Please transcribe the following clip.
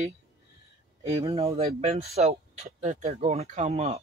Even though they've been soaked, that they're going to come up.